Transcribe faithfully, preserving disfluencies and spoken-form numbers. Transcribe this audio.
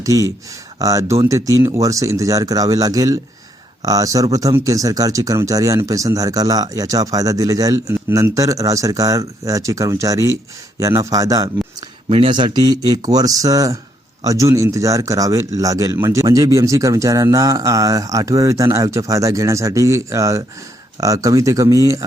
अ, दोन ते तीन वर्ष इंतजार करावे लागेल. अ, सर्वप्रथम केंद्र सरकारचे कर्मचारी आणि पेन्शनधारकाला याचा फायदा दिला जाईल. नंतर राज्य सरकारचे कर्मचारी यांना फायदा मिळण्यासाठी एक वर्ष अजून इंतजार करावे लागेल. म्हणजे म्हणजे बी एम सी कर्मचाऱ्यांना अ, आठव्या वेतन आयोगाचा फायदा घेण्यासाठी अ, अ, कमी ते कमी.